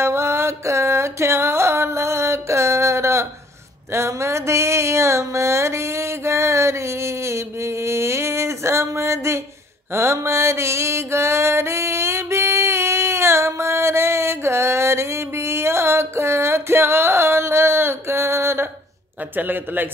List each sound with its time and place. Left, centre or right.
0.0 s music: right
3.9 s a sound: right
9.9 s music: right
19.3 s a man's voice: right